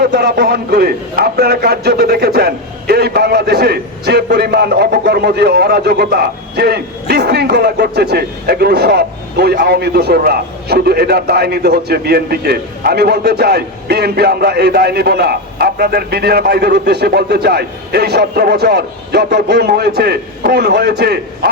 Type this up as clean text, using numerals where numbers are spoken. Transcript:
তারা বহন করে। আপনারা কার্যত দেখেছেন এই বাংলাদেশে যে পরিমাণ অপকর্ম, যে অরাজকতা, যে বিশৃঙ্খলা করতেছে, এগুলো সব ওই আওয়ামী দোসররা। শুধু এটার দায় নিতে হচ্ছে বিএনপিকে। আমি বলতে চাই, বিএনপি আমরা এই দায় নিব না। আপনাদের মিডিয়ার ভাইদের উদ্দেশ্যে বলতে চাই, এই 17 বছর যত গুম হয়েছে, খুন হয়েছে,